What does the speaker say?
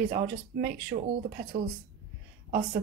I'll just make sure all the petals are